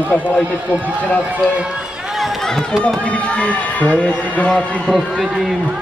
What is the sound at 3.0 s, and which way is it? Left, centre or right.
Speech, left.